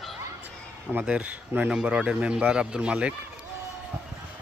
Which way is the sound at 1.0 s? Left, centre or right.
Right.